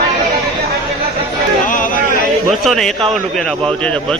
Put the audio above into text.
251 રૂપિયાના ભાવ છે.